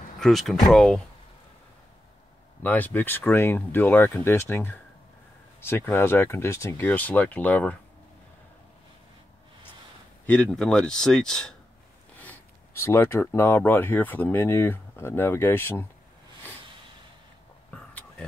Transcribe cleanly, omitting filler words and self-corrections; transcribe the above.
Cruise control, nice big screen, dual air conditioning, synchronized air conditioning, gear selector lever, heated and ventilated seats, selector knob right here for the menu, navigation.